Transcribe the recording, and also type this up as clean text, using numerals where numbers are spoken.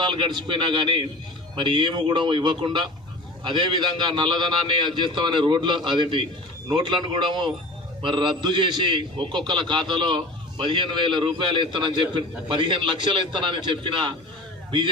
గడిచిపోయినా కానీ మరి ఏమి కూడా ఇవ్వకుండా, అదేవిధంగా నల్లధనాన్ని అధ్యస్థమనే రోడ్ల అదేంటి నోట్లను కూడా మరి రద్దు చేసి ఒక్కొక్కల ఖాతాలో 15,000 రూపాయలు ఇస్తానని చెప్పి 15 లక్షలు ఇస్తానని చెప్పిన.